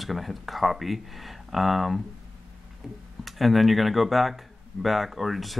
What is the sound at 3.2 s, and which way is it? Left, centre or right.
Speech, centre.